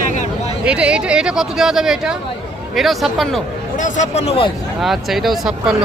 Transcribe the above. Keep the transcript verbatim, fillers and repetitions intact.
এটা এটা এটা কত দেওয়া যাবে? এটা এটাও ছাপ্পান্ন। ওটাও ছাপ্পান্ন ভাই। আচ্ছা, এটাও ছাপ্পান্ন।